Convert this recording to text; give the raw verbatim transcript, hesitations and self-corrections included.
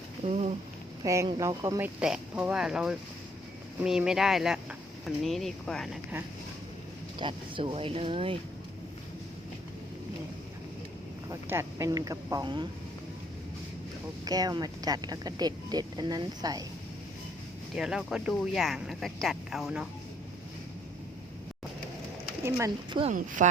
อือแพงเราก็ไม่แตะเพราะว่าเรามีไม่ได้แล้วแบบนี้ดีกว่านะคะ จัดสวยเลยนี่เขาจัดเป็นกระป๋องเอาแก้วมาจัดแล้วก็เด็ดเด็ดอันนั้นใส่ เดี๋ยวเราก็ดูอย่างแล้วก็จัดเอาเนาะ นี่มันเฟื่องฟ้า